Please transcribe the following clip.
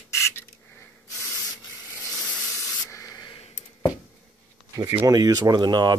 And if you want to use one of the knobs,